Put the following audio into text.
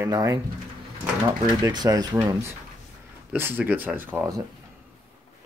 9, not very big size rooms. This is a good size closet.